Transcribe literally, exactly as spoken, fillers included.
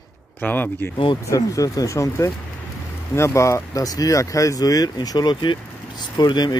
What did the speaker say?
Права бигир. Мо сертификат нишон медиҳем. Ина ба дастгири акай Зоир, иншолло, ки супоридем.